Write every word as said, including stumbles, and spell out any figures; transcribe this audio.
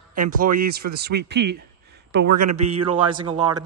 Employees for the Sweet Pete, but we're gonna be utilizing a lot of